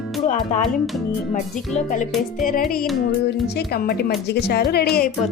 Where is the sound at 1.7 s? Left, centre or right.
Left.